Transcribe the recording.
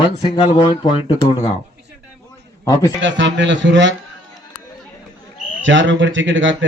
One single point, point to Tondgaon. Office सामन्याला सुरुवात. 4 number ticket घातले.